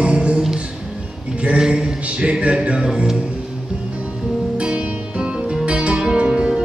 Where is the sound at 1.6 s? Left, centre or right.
Right.